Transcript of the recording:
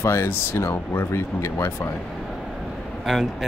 Wi-Fi is, you know, wherever you can get Wi-Fi. And